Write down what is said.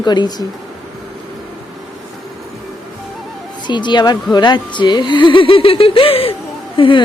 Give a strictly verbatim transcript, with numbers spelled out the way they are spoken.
করেছি। সিজি আবার ঘোরাচ্ছে।